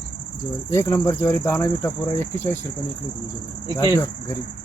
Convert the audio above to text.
ज्वारी एक नंबर ज्वारी, दाना बी टपोरा, 41 रुपयाने विकली होती मी ज्वारी. 41? जागेवर, घरी.